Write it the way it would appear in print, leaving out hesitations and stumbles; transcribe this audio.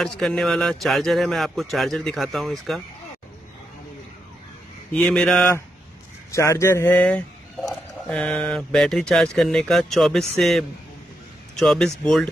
Charge करने वाला charger है, मैं आपको चार्जर दिखाता हूँ इसका। ये मेरा चार्जर है बैटरी चार्ज करने का, 24 से 24 वोल्ट।